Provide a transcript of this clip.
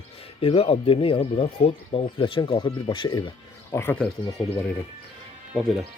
Evə addelini, yəni buradan xod, bax o pilləkən qalxır birbaşa evə. Arxa tərəfdən də xodu var evin. Bax belə.